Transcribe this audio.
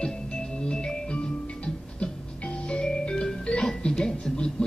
Happy dancing with my.